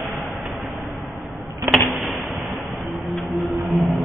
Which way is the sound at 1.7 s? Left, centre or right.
Right.